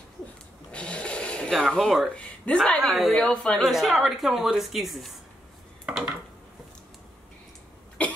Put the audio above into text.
It got hard. This might be real funny. Look, she already coming with excuses.